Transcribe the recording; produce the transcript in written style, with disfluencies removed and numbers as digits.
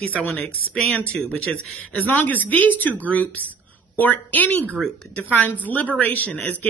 Piece I want to expand to, which is as long as these two groups or any group defines liberation as